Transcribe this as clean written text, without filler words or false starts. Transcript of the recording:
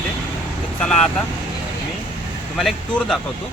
तर चला, आता मी तुम्हाला एक टूर दाखवतो.